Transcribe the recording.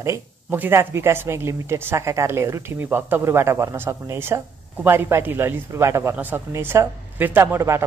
भने मुक्तिनाथ विकास bank limited शाखा कार्यालयहरू ठिमी भक्तपुरबाट भर्न सक्नुहुनेछ, कुमारीपाटी ललितपुरबाट भर्न सक्नुहुनेछ, बिर्तामोडबाट।